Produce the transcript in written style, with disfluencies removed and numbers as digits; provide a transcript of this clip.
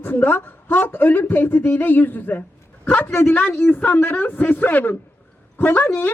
Altında halk ölüm tehdidiyle yüz yüze. Katledilen insanların sesi olun. Koloniyi.